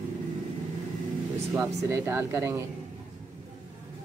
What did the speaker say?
तो इसको आप सिलेक्ट ऑल करेंगे।